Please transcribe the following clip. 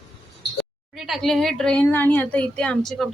कपडे टाकले आहे ड्रेनला आणि आता इथे आमचे कपडे.